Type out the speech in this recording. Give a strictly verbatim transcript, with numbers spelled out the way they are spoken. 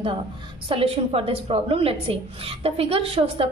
The solution for this problem, let's see. The figure shows the